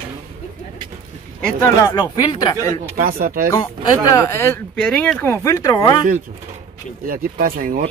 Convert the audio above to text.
Esto lo filtra. Pasa otra vez. Como, esto, el piedrín es como filtro, ¿va? El filtro. Y aquí pasa en otro.